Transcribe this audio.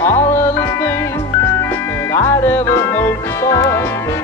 All of the things that I'd ever hoped for.